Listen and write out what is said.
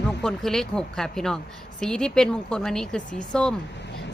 มงคลคือเลข6ค่ะพี่น้อง สีที่เป็นมงคลวันนี้คือสีส้ม